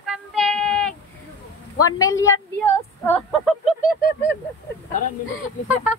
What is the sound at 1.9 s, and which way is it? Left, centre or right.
Speech, centre.